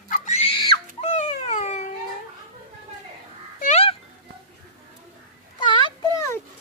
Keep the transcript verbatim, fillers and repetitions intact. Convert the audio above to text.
Cockroach.